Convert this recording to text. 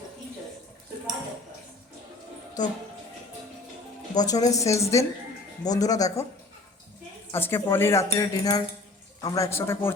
তো বছরের শেষ দিন বন্ধুরা, দেখো আজকে পলি রাতের ডিনার আমরা একসাথে করছি।